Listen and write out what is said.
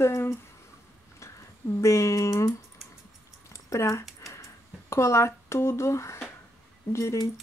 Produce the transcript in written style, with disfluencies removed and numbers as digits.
Bem pra colar tudo direitinho.